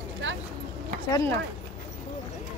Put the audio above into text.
Sådan der.